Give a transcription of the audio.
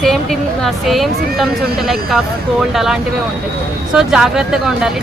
Same symptoms ఉంటాయి, like cough, cold అలాంటివే ఉంటాయి. సో జాగ్రత్తగా ఉండాలి.